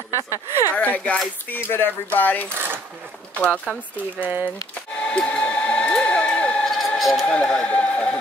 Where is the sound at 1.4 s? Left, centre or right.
Left.